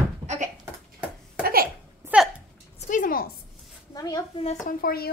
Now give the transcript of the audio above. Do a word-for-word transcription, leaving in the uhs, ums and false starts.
Okay. Okay, so Squeezamals. Let me open this one for you.